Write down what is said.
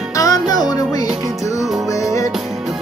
I know that we can do it.